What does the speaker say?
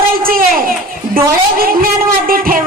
करायची आहे, डोळे विज्ञानवादी ठेवा.